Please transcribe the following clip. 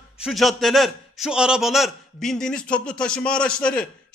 Şu caddeler, şu arabalar, bindiğiniz toplu taşıma araçları.